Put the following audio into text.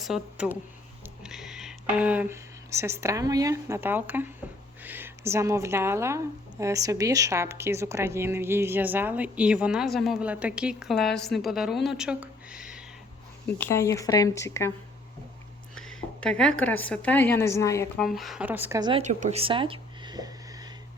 Красоту. Сестра моя, Наталка, замовляла собі шапки з України. Їй в'язали, і вона замовила такий класний подаруночок для Єфремчика. Така красота, я не знаю, як вам розказати, описати.